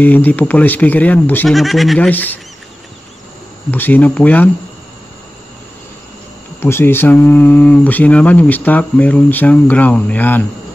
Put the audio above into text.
Hindi po pala speaker yan, busina po yan guys. Busina po yan. Tapos isang busina naman yung stock, meron siyang ground. Yan.